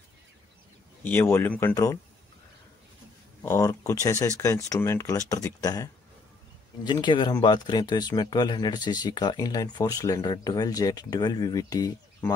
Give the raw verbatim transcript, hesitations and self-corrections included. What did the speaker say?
ये volume control और कुछ ऐसा इसका इंस्ट्रूमेंट क्लस्टर दिखता है। इंजन की अगर हम बात करें तो इसमें बारह सौ सीसी का inline four cylinder dual jet dual V V T.